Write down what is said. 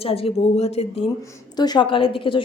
আজকে বৌভাতের দিন, তো সকালের দিকে তো।